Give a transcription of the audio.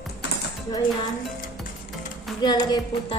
So, ayan. Maglalagay po tayo.